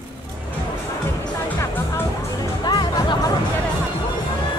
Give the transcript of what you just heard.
ตอนกลับก็เข้า ได้เราเข้าตรงนี้เลยค่ะ